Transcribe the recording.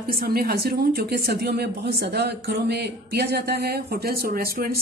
आपके सामने हाजिर हूँ, जो कि सर्दियों में बहुत ज़्यादा घरों में पिया जाता है, होटल्स और रेस्टोरेंट्स।